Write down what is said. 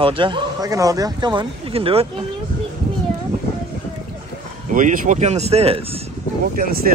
Hold you. I can hold you. Come on, you can do it. Can you pick me up? Well, you just walk down the stairs. Walk down the stairs.